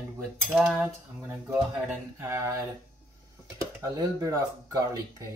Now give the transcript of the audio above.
And with that, I'm gonna go ahead and add a little bit of garlic paste.